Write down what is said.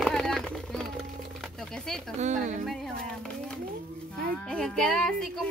Le dan toquecitos para que medio vaya moliendo. Es que queda así como.